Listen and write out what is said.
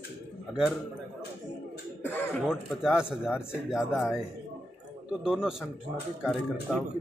अगर वोट 50,000 से ज़्यादा आए हैं तो दोनों संगठनों के कार्यकर्ताओं की।